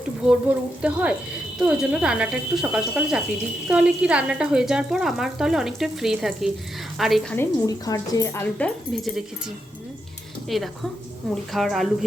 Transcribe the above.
একটু ভোর ভোর উঠতে হয়, তো ওই জন্য রান্নাটা একটু সকাল সকাল চাপিয়ে দিই, তাহলে কি রান্নাটা হয়ে যাওয়ার পর আমার তাহলে অনেকটা ফ্রি থাকি। আর এখানে মুড়ি খাওয়ার যে আলুটা ভেজে রেখেছি, এই দেখো মুড়ি খাওয়ার আলু।